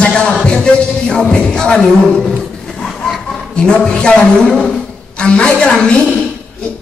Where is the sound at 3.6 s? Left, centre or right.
Centre.